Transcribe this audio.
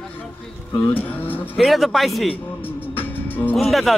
এটা তো পাইছি, কোনটা?